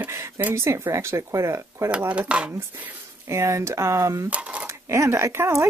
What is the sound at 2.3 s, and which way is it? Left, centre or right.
Speech, centre.